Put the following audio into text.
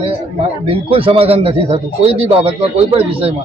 બિલકુલ સમાધાન નથી થતું કોઈ બી બાબતમાં, કોઈ પણ વિષયમાં.